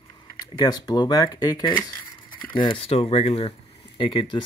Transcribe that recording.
I guess blowback AKs. They're still regular AK.